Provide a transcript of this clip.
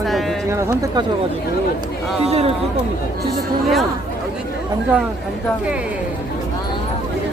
둘 중에 하나 선택하셔가지고 치즈를 쓸 겁니다. 치즈 풀면 여기도 간장. 이렇게.